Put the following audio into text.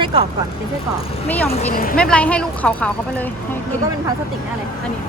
ส้กรอกก่อนกินไส้กรอก ไม่ยอมกิน ไม่เป็นไรให้ลูกขาวๆเขาไปเลยให้กิน นี่ก็เป็นพลาสติกแน่เลย อันนี้